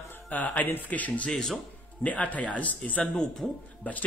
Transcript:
identifications ezo ne attires eza NUP.